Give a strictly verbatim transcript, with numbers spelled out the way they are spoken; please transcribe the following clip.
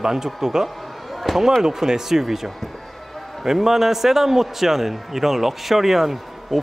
만족도가 정말 높은 에스유브이죠. 웬만한 세단 못지않은 이런 럭셔리한.